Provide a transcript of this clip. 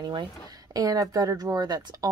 Anyway, and I've got a drawer that's